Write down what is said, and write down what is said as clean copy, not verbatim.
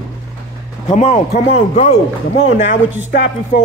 Come on, come on, go. Come on now, what you stopping for?